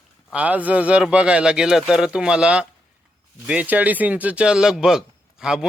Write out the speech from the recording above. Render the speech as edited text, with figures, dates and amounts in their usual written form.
आज जर बघायला गेलं तर तुम्हाला 42 इंचच्या लगभग हा.